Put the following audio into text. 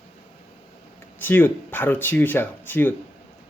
지읒, 바로 지읒이야. 지읒.